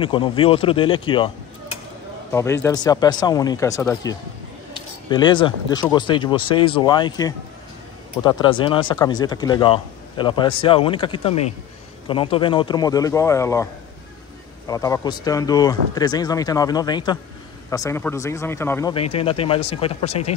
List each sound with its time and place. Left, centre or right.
0.0 s speech: centre
2.3 s speech: centre
14.7 s speech: centre